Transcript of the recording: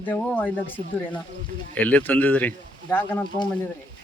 ಇದ್ದೆವು 5 ಲಕ್ಷ ಇದ್ದು ರೀ ಏನೋ. ಎಲ್ಲಿ ತಂದಿದ್ರಿ? ಬ್ಯಾಂಕ್ ನಾನು ತೊಗೊಂಬಂದಿದ್ರಿ.